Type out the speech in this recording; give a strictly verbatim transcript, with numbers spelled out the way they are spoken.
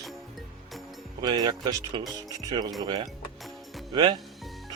Buraya yaklaştırıyoruz, tutuyoruz buraya. Ve